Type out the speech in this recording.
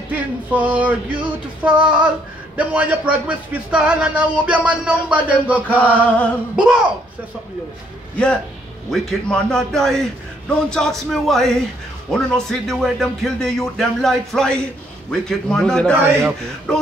Waiting for you to fall. Dem want your progress fi stall, and I hope your man number dem go call. Boom! Say something, yo. Yeah, wicked man a die. Don't ask me why. Unu nuh see the way dem kill the youth dem like fly. Wicked man a die. Don't